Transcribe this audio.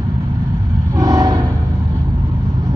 (no speech)